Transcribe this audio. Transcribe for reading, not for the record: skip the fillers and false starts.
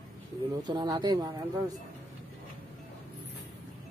Iluluto na natin mga hunters.